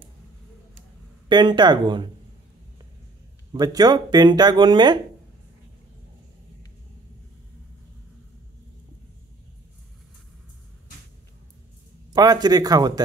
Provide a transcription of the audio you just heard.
Pentagon. बच्चों pentagon में 5 रेखा होता।